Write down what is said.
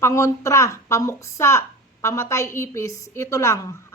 Pangontra, pamuksa, pamatay ipis, ito lang.